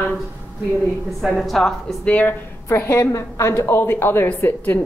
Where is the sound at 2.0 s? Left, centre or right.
Left.